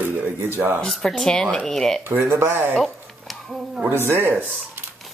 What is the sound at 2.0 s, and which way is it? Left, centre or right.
Speech, right.